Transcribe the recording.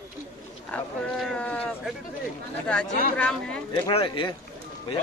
आप राजीव ग्राम है। एक मिनट, ये।